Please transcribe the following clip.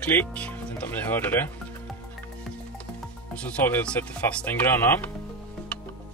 Klick, jag vet inte om ni hörde det. Och så tar vi och sätter fast den gröna.